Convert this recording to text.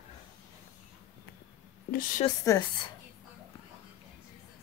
It's just this.